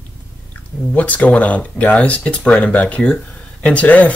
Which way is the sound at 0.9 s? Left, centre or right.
Left.